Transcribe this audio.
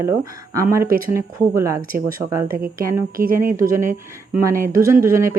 আমার পেছনে খুব লাগছে গো সকাল থেকে, কেন কি জানি দুজনে মানে দুজন দুজনের।